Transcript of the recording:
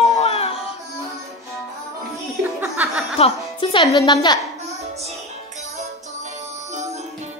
Tho, sun sem lun nam ja.